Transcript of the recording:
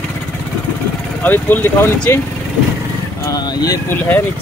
अभी पुल दिखाओ नीचे। हाँ, ये पुल है नीचे।